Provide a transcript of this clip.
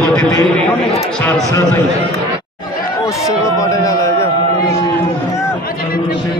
अतिथि साथसाथै ओसेको पटेका लाग्यो।